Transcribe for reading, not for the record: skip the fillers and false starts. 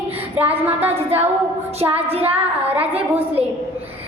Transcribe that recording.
Rajmata Jijau Shahajiraje Bhosale.